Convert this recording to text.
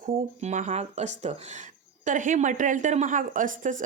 खूप महाग असतं. तर हे मटेरियल तर महाग असतंच.